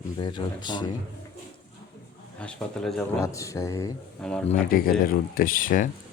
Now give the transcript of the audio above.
বের হচ্ছি হাসপাতালে যাব রাজশাহী আমার মেডিকেলের উদ্দেশ্যে।